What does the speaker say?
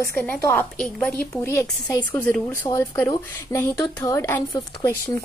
करना है तो आप एक बार ये पूरी एक्सरसाइज को जरूर सॉल्व करो, नहीं तो third and fifth question.